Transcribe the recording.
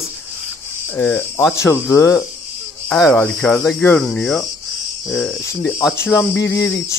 Açıldığı her halükarda görünüyor. Şimdi açılan bir yer için.